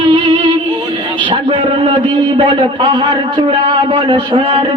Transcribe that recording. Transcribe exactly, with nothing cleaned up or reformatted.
সাগর নদী বল, পাহাড় চূড়া বল, সোনার।